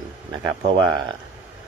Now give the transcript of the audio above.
นะครับ เพราะว่า